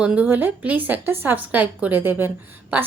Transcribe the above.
বন্ধু হলে প্লিজ একটা সাবস্ক্রাইব করে দেবেন।